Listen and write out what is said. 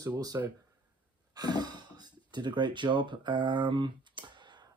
Who also did a great job.